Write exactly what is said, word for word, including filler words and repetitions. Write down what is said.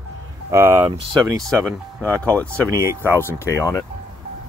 Um, seventy-seven, uh, call it seventy-eight thousand K on it.